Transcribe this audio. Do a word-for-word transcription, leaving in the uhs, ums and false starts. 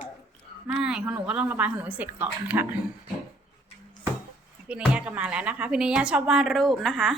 ไม่ของหนูก็ต้องระบายของหนูให้เสร็จก่อนค่ะ พี่เนย่าก็มาแล้วนะคะ พี่เนย่าชอบวาดรูปนะคะ